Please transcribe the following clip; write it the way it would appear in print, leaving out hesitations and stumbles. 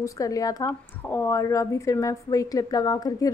कर लिया था। और अभी फिर मैं वही क्लिप लगा करके।